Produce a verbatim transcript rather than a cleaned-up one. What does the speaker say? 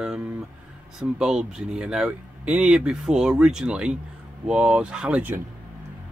Um, some bulbs in here. Now, in here before originally was halogen.